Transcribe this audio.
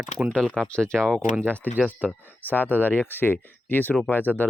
8 quintal कापसाची आवक होऊन जास्तीत जास्त 7130 रुपयाचा दर.